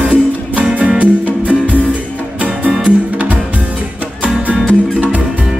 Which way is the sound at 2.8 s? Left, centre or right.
Right.